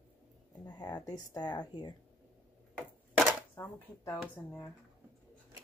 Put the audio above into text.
And I have this style here. So I'm going to keep those in there.